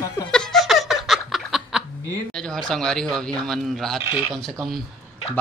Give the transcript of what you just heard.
जय जोहार संगवारी हो, अभी हमन रात के कम से कम।